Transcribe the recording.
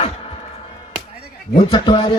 उंच टोळा.